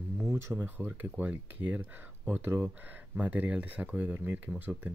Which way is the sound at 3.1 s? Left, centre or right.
Right.